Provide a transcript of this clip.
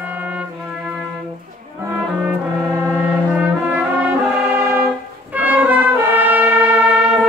(no speech)